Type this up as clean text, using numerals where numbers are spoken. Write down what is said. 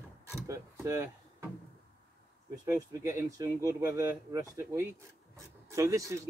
But we're supposed to be getting some good weather rest of the week. So this is